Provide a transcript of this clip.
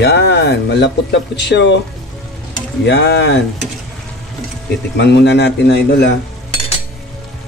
Yan, malapot-lapot siya oh. Yan. Titikman muna natin na idol ha.